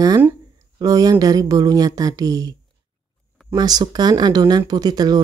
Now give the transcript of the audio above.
Loyang dari bolunya tadi. Masukkan adonan putih telur.